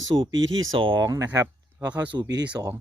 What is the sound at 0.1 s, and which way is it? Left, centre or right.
Speech, right.